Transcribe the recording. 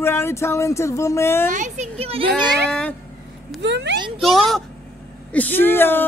Very talented woman. तो Shia.